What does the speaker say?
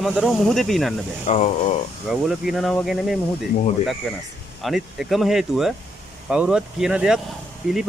අමතරව මුහුදේ පීනන්න බෑ. ඔව් ඔව්. වැව්වල පීනනවා වගේ නෙමෙයි මුහුදේ. පොඩ්ඩක් වෙනස්. අනිත් එකම හේතුව කවුරුවත් කියන දෙයක්.